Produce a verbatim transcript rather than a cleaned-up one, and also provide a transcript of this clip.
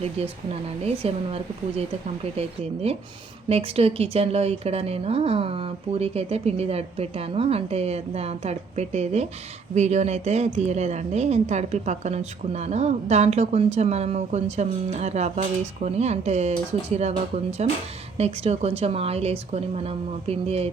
చేసుకున్నానండి. సెవెన్ వరకు పూజ అయితే కంప్లీట్ అయిపోయింది. నెక్స్ట్ కిచెన్లో ఇక్కడ నేను పూరికి అయితే పిండి తడిపి పెట్టాను. అంటే తడిపి పెట్టేది వీడియోనైతే తీయలేదండి, నేను తడిపి పక్కన ఉంచుకున్నాను. దాంట్లో కొంచెం మనము కొంచెం రవ్వ వేసుకొని, అంటే సూచి రవ్వ కొంచెం, నెక్స్ట్ కొంచెం ఆయిల్ వేసుకొని మనం పిండి.